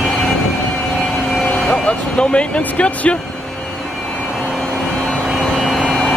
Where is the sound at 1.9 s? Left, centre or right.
Left.